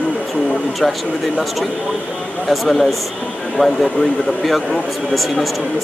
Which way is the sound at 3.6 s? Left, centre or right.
Left.